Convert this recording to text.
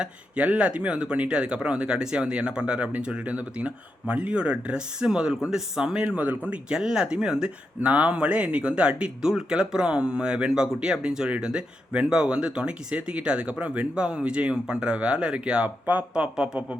எல்லாத்தையுமே வந்து பண்ணிவிட்டு அதுக்கப்புறம் வந்து கடைசியாக வந்து என்ன பண்ணுறாரு அப்படின்னு சொல்லிட்டு வந்து பார்த்தீங்கன்னா, மல்லியோட ட்ரெஸ்ஸு முதல் கொண்டு சமையல் முதல் கொண்டு எல்லாத்தையுமே வந்து நாமளே இன்றைக்கி வந்து அடி தூள் கிளப்புறோம் வெண்பா குட்டி அப்படின்னு சொல்லிட்டு வந்து வெண்பாவை வந்து துணைக்கு சேர்த்துக்கிட்டு அதுக்கப்புறம் வெண்பாவும் விஜயும் பண்ணுற வேலை இருக்கே, அப்பா அப்பா அப்பா அப்பா.